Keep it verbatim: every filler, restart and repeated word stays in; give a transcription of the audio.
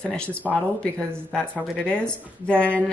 Finish this bottle because that's how good it is. Then